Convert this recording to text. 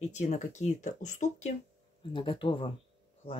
идти на какие-то уступки, она готова.